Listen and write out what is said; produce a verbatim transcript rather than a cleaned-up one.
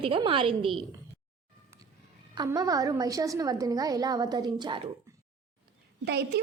మారింది. అమ్మవారు మహిషాసురమర్దినిగా ఎలా అవతరించారు? దైత్య.